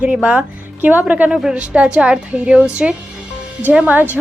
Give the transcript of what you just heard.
કેવા પ્રકારનો ભ્રષ્ટાચાર થઈ રહ્યો છે, જેમાં.